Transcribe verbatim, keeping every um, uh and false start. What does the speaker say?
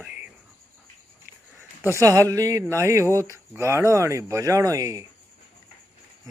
तसं हल्ली नाही होत गाणं आणि बजाणंही.